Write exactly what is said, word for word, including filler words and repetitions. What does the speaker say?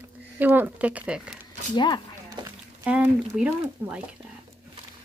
It won't thick thick. Yeah. And we don't like that.